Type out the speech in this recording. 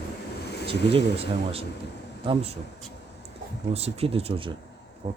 지그재그로 사용하실 때 땀수, 스피드 조절.